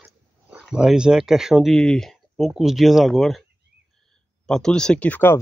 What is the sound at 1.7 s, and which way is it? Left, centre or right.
Speech, centre.